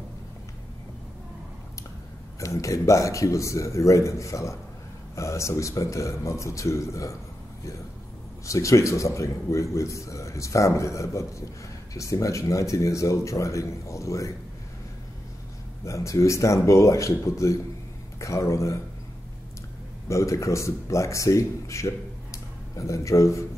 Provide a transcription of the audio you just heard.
And then came back. He was an Iranian fella. So we spent a month or two, 6 weeks or something with his family there. But just imagine 19 years old driving all the way down to Istanbul, actually put the car on a boat across the Black Sea, ship, and then drove.